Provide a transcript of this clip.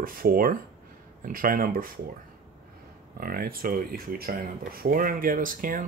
4 and try number 4. All right, so if we try number 4 and get a scan,